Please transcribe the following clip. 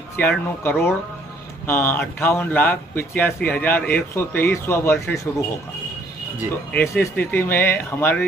95,58,85,123वां वर्ष शुरू होगा। जी। तो ऐसी स्थिति में हमारी।